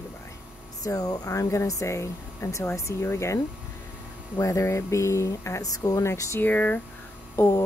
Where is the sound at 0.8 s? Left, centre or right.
Left.